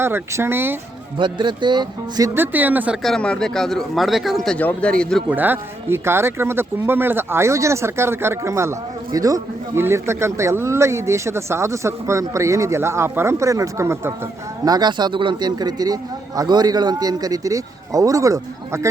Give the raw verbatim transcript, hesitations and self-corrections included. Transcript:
ರಕ್ಷಣೆ, ಭದ್ರತೆ, ಸಿದ್ಧತೆಯನ್ನು ಸರ್ಕಾರ ಮಾಡಬೇಕಾದ್ರೂ ಮಾಡಬೇಕಾದಂಥ ಜವಾಬ್ದಾರಿ ಇದ್ದರೂ ಕೂಡ ಈ ಕಾರ್ಯಕ್ರಮದ ಕುಂಭಮೇಳದ ಆಯೋಜನೆ ಸರ್ಕಾರದ ಕಾರ್ಯಕ್ರಮ ಅಲ್ಲ. ಇದು ಇಲ್ಲಿರ್ತಕ್ಕಂಥ ಎಲ್ಲ ಈ ದೇಶದ ಸಾಧು ಸತ್ಪರಂಪರೆ ಏನಿದೆಯಲ್ಲ, ಆ ಪರಂಪರೆ ನಡ್ಸ್ಕೊಂಬರ್ತಾರೆ. ನಾಗಾ ಸಾಧುಗಳು ಅಂತ ಏನು ಕರಿತೀರಿ, ಅಘೋರಿಗಳು ಅಂತ ಏನು ಕರಿತೀರಿ, ಅವರುಗಳು ಅಖಂಡ.